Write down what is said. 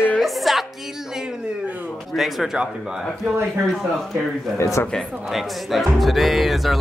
Saki Lulu. Thanks for dropping by. I feel like Harry Styles carries that. It's okay. Thanks. Thanks. Today is our